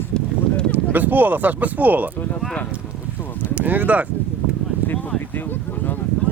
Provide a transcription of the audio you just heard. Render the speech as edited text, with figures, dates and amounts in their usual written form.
Без фола, Саш, без фола. Толя правильно, от що Він віддасть. Ти побідив, пожалуйста.